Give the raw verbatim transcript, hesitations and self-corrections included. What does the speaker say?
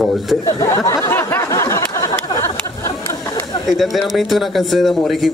Volte. Ed è veramente una canzone d'amore che